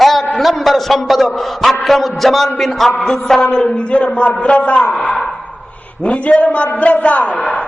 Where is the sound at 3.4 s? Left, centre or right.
Centre.